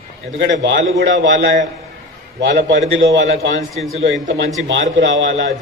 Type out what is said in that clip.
ఎందుకంటే వాళ్ళు కూడా వాళ్ళ వాళ్ళ పరిధిలో, వాళ్ళ కాన్స్టిట్యున్సీలో ఇంత మంచి మార్పు రావాలా.